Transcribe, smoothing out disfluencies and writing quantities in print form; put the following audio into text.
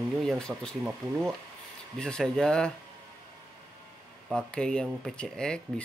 New yang 150, bisa saja pakai yang PCX.